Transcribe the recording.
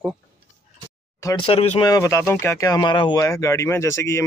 Third service में मैं बताता हूँ क्या क्या हमारा हुआ है गाड़ी में। जैसे कि ये।